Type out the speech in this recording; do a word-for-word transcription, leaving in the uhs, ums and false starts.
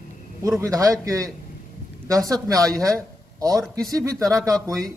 पूर्व विधायक के दहशत में आई है और किसी भी तरह का कोई।